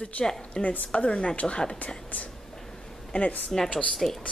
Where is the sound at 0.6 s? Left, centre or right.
Left.